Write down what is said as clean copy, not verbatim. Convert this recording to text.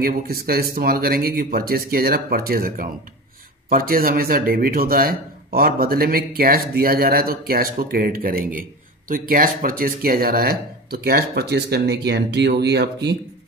वो किसका इस्तेमाल करेंगे कि परचेज किया जा रहा है, purchase account. Purchase हमेशा डेबिट होता है और बदले में कैश दिया जा रहा है तो कैश को क्रेडिट करेंगे। तो कैश परचेज किया जा रहा है तो कैश परचेज करने की एंट्री होगी आपकी।